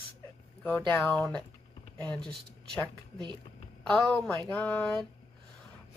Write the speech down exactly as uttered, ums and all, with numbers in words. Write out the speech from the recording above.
Go down and just check the, oh my god.